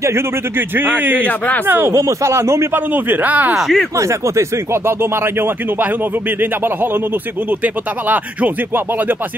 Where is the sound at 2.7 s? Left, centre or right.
Right.